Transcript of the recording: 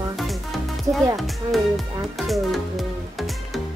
Awesome. Check it out. Mine is actually green.